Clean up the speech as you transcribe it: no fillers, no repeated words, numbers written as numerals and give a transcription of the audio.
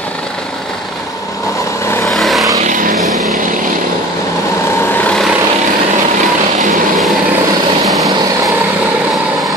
(no speech)